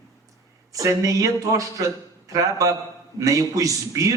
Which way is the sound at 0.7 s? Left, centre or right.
Right.